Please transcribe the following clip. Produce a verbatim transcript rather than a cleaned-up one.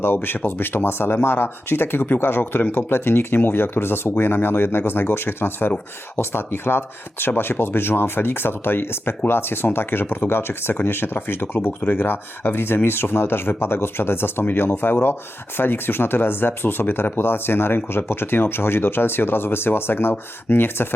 Wypadałoby się pozbyć Thomasa Lemara, czyli takiego piłkarza, o którym kompletnie nikt nie mówi, a który zasługuje na miano jednego z najgorszych transferów ostatnich lat. Trzeba się pozbyć João Felixa. Tutaj spekulacje są takie, że Portugalczyk chce koniecznie trafić do klubu, który gra w Lidze Mistrzów, no ale też wypada go sprzedać za sto milionów euro. Felix już na tyle zepsuł sobie tę reputację na rynku, że Pochettino przychodzi do Chelsea, od razu wysyła sygnał, nie chce.